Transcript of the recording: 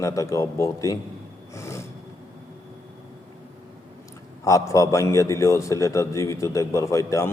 নেতাকে অব্যাহতি। হাত পা ভাঙ্গিয়া দিলেও ছেলেটা জীবিত দেখবার পাইতাম।